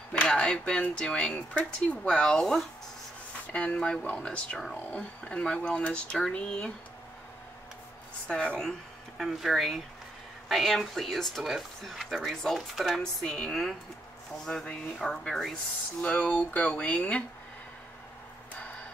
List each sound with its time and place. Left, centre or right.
0.2 s speech: centre
3.5 s speech: centre
8.3 s speech: centre
9.2 s speech: centre
16.0 s speech: centre